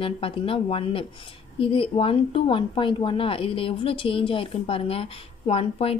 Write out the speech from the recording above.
என்னென்னு பார்த்தீங்கன்னா 1. இது 1 to 1.1. இதில் எவ்வளோ சேஞ்ச் ஆயிருக்குன்னு பாருங்கள். 1.